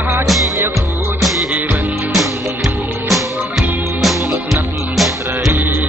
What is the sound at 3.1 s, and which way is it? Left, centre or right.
Music, centre.